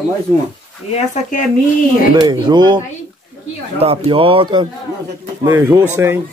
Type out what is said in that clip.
Mais uma. E essa aqui é minha. Beiju. Tapioca. Beiju sem.